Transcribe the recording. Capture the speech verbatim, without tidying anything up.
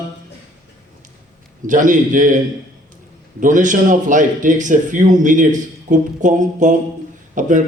জানি যে donation of life takes a few minutes, খুব কম কম আপনার।